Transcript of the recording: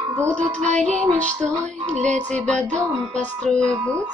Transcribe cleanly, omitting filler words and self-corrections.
Буду твоей мечтой, для тебя дом построю, будь.